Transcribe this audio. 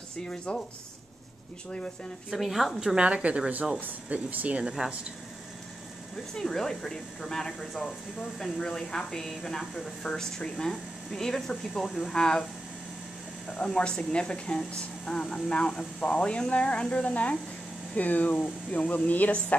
To see results, usually within a few weeks. So, I mean, how dramatic are the results that you've seen in the past? We've seen really pretty dramatic results. People have been really happy even after the first treatment. I mean, even for people who have a more significant amount of volume there under the neck, who will need a second.